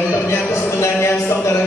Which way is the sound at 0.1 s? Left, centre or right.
Left.